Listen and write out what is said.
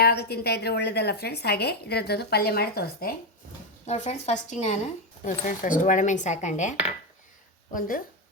ಯಾವಾಗ ತಿಂತಾ ಇದ್ರೆ ಒಳ್ಳೇದಲ್ಲ ಫ್ರೆಂಡ್ಸ್. ಹಾಗೆ ಇದರದ್ದೊಂದು ಪಲ್ಯ ಮಾಡಿ ತೋರಿಸ್ದೆ ನೋಡಿ ಫ್ರೆಂಡ್ಸ್. ಫಸ್ಟಿಗೆ ನಾನು ನೋಡಿ ಫ್ರೆಂಡ್ಸ್, ಫಸ್ಟ್ ಒಣಮೆಣಸು ಹಾಕೊಂಡೆ ಒಂದು.